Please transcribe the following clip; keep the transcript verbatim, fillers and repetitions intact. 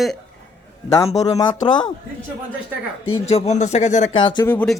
দাম পড়বে মাত্র তিনশো পঞ্চাশ টাকা। তিনশো পঞ্চাশ টাকা। যারা কারচুপি বুটিক।